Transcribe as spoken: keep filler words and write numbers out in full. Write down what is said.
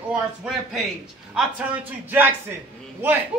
Or it's Rampage. I turn to Jackson. What?